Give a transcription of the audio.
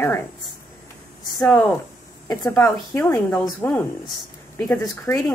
Parents. So it's about healing those wounds because it's creating